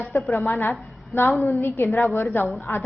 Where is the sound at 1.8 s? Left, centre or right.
Left.